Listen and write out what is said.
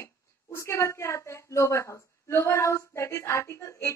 उसके बाद क्या आता है? Lower house. Lower house that is article.